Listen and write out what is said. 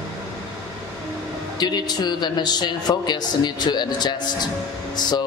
Due to the machine focus, need to adjust. So